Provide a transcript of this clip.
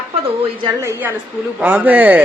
తప్పదు, ఈ జడలు వెయ్యాలి స్కూల్. అదే.